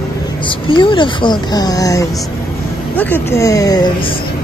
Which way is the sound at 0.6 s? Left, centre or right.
Left.